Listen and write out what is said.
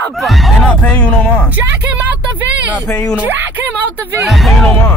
They're not paying you no mind. Drag him out the vid. They're not paying you no. Drag him out the vid. They're not paying you no mind.